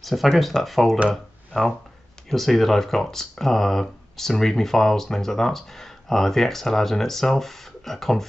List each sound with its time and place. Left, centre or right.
0.0 s speech: centre